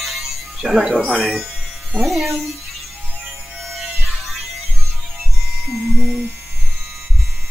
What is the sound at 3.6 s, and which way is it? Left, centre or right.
Music, centre.